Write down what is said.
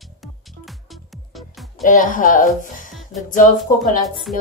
Then I have the Dove Coconut Milk.